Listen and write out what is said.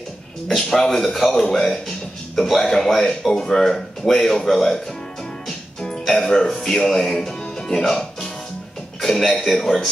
It's probably the colorway, the black and white over, way over like ever feeling, you know, connected or